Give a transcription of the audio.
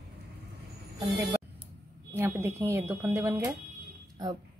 फंदे यहाँ पे देखेंगे ये 2 फंदे बन गए। अब।